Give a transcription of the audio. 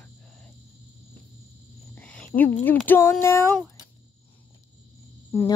You done now? No.